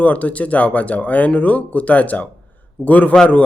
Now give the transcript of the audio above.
অর্থ হচ্ছে যাও বা যাও। অয়েনরু কোথায় যাও। গুরফা রু।